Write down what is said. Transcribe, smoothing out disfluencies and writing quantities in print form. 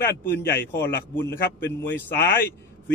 ด้านปืนใหญ่พอหลักบุญนะครับเป็นมวยซ้าย